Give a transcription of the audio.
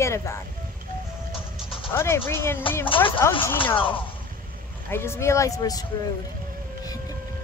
Yerevan. Oh, they bring in reinforcements. Oh, Gino. I just realized we're screwed.